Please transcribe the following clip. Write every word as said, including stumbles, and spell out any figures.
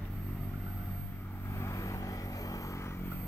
(no speech)